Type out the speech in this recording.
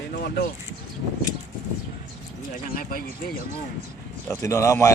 นอนดู เหลือยังไงไป 24 ชั่วโมง ที่นอนเอาไม้